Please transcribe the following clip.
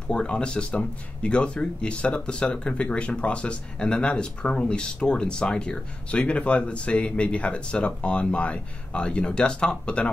Port on a system, you go through, you set up the setup configuration process, and then that is permanently stored inside here. So even if I, let's say, maybe have it set up on my desktop, but then I